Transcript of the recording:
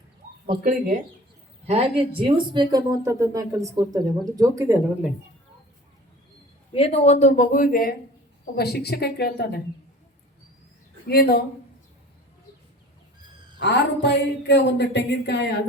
ಮಕ್ಕಳಿಗೆ ಹೇಗೆ ಜೀವಿಸ್ಬೇಕನ್ನುವಂಥದ್ದನ್ನು ಕಲಿಸ್ಕೊಡ್ತದೆ. ಒಂದು ಜೋಕಿದೆ ಅದರಲ್ಲೇ. ಏನೋ ಒಂದು ಮಗುವಿಗೆ ಒಬ್ಬ ಶಿಕ್ಷಕ ಕೇಳ್ತಾನೆ, ಏನು 6 ರೂಪಾಯಿಗೆ ಒಂದು ತೆಂಗಿನಕಾಯಿ.